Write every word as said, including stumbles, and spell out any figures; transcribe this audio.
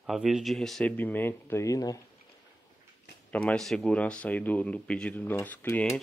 Aviso de recebimento aí, né? Para mais segurança aí do, do pedido do nosso cliente.